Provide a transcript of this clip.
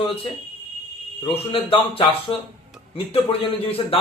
হয়েছে, রসুনের দাম 400, নিত্য প্রয়োজনীয় জিনিসের দাম।